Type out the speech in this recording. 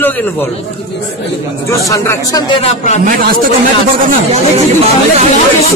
लोग इन्वॉल्व, जो संरक्षण देना अपराधी। आज तक मैं ऊपर करना।